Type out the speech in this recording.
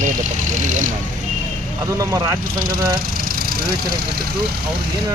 ಇದ್ದ ಪಕ್ಷದಲ್ಲಿ ಏನು ಮಾಡ್ತೀವಿ? ಅದು ನಮ್ಮ ರಾಜ್ಯ ಸಂಘದ ವಿವೇಚನೆಗೆ ಬಿಟ್ಟಿದ್ದು. ಅವ್ರು ಏನು.